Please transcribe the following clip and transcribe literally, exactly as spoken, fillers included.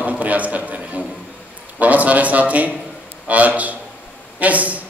हम प्रयास करते रहेंगे। बहुत सारे साथी आज इस।